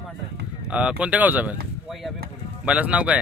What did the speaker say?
कोणत्या गावचा बैल? बैलाचं नाव काय?